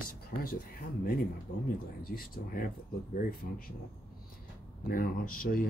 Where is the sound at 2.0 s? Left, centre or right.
Left.